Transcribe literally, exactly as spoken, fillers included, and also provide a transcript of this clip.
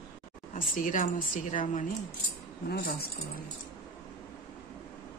ఆ శ్రీరామ శ్రీరామ అని మనం రాసుకోవాలి.